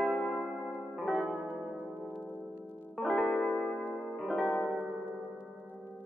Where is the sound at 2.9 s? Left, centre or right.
Centre.